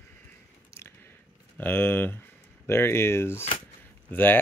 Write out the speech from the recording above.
There is that.